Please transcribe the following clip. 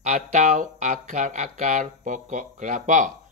Atau akar-akar pokok kelapa.